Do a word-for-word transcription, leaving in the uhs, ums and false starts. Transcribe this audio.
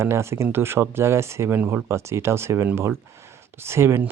আছে কিন্তু সব জায়গায় সেভেন ভোল্ট পাচ্ছি, এটাও সেভেন ভোল্ট। তো সেভেন।